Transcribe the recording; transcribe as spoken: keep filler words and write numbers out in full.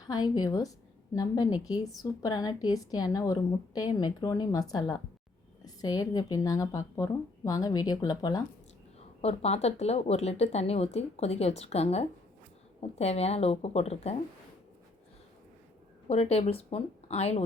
Hi viewers, நம்ம இன்றைக்கி சூப்பரான டேஸ்டியான ஒரு முட்டை மெக்ரோனி மசாலா செய்கிறது எப்படின்னு தாங்க பார்க்க போகிறோம். வாங்க வீடியோக்குள்ளே போகலாம். ஒரு பாத்திரத்தில் ஒரு லிட்டர் தண்ணி ஊற்றி கொதிக்க வச்சுருக்காங்க. தேவையான அளவு உப்பு போட்டிருக்கேன். ஒரு table spoon oil.